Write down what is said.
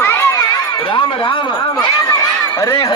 Ram Ram Hare.